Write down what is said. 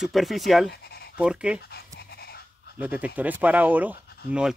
Superficial porque los detectores para oro no